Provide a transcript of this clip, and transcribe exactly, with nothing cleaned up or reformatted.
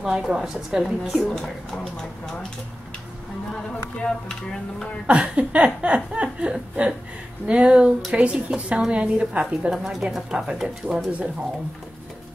My gosh, that's gotta be And this cute. sweater. Oh my gosh. I know how to hook you up if you're in the market. No, Tracy keeps telling me I need a puppy, but I'm not getting a pup. I've got two others at home.